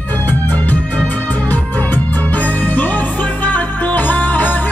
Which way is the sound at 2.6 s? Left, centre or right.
Left.